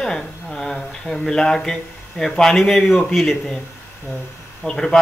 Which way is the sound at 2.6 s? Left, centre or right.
Centre.